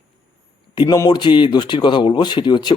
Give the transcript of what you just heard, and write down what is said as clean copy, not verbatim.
3 নম্বর যে দোষটির কথা বলবো সেটি হচ্ছে